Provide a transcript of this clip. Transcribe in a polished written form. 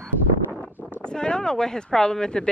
So I don't know what his problem with the